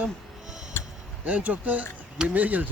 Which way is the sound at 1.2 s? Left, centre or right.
Right.